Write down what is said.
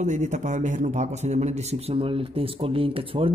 यदि तपाईहरुले हेर्नु भएको छैन भने डिस्क्रिप्सनमा त्यसको लिंक छोड।